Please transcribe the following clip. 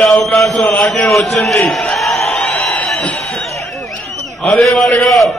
అవకాశం నాకే వచ్చింది. అదే మాదిరిగా.